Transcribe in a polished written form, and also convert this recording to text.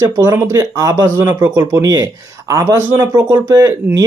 প্রধানমন্ত্রী আবাস যোজনা প্রকল্প নিয়ে। আবাস যোজনা প্রকল্পে নিয়ে।